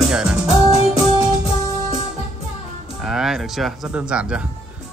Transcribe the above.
Nhảy này. Đấy, được chưa? Rất đơn giản chưa?